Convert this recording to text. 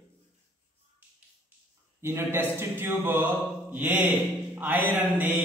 In a test tube A, iron.